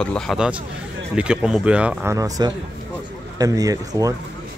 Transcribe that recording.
هاد اللحظات اللي كيقوموا بها عناصر أمنية الاخوان.